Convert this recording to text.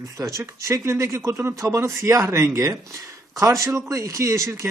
Üstü açık. Şeklindeki kutunun tabanı siyah renge. Karşılıklı iki yeşil